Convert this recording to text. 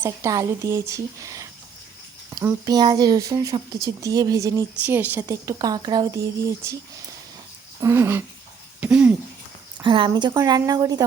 একটা আলু দিয়েছি, পেঁয়াজ রসুন সব কিছু দিয়ে ভেজে নিচ্ছি। এর সাথে একটু কাঁকড়াও দিয়ে দিয়েছি। আর আমি যখন রান্না করি।